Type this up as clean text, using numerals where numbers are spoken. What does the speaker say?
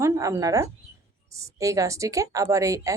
আপনারা এই গাছটিকে আবার এই।